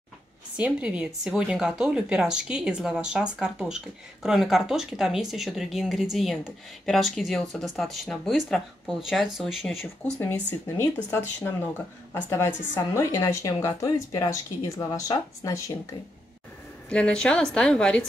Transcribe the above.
Всем привет! Сегодня готовлю пирожки из лаваша с картошкой. Кроме картошки там есть еще другие ингредиенты. Пирожки делаются достаточно быстро, получаются очень-очень вкусными и сытными, их достаточно много. Оставайтесь со мной и начнем готовить пирожки из лаваша с начинкой. Для начала ставим вариться.